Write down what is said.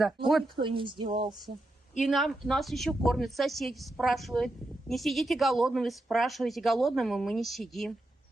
Вот. Никто не издевался. И нас еще кормят, соседи спрашивают. Не сидите голодными, спрашиваете, голодными мы не сидим.